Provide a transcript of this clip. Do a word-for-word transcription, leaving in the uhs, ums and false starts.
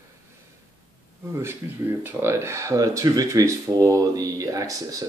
Oh, excuse me, I'm tired. Uh, two victories for the Axis.